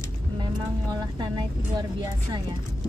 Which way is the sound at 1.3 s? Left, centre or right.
Centre.